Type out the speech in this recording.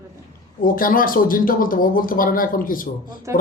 ও কেন আসছে? ও জিনটা বলতে, ও বলতে পারে না এখন কিছু।